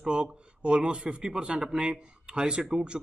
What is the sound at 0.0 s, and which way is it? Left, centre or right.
A man's voice, right.